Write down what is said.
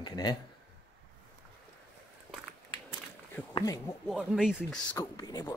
In here. Cool. I mean, what an amazing school being able